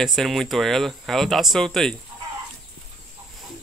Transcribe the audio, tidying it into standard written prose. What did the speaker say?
Conhecendo muito ela. Ela tá solta aí.